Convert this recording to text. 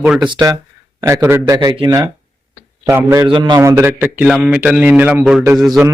ভোল্টেজটা অ্যাকুরেট দেখায় কিনা। তো আমরা এর জন্য আমাদের একটা ক্ল্যাম্প মিটার নিয়ে নিলাম ভোল্টেজের জন্য।